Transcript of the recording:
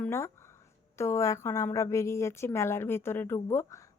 না। তো এখন আমরা বেরিয়ে যাচ্ছি, মেলার ভেতরে ঢুকবো।